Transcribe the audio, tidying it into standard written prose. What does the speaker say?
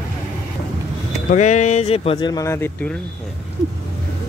Oke, si bocil malah tidur. Ya.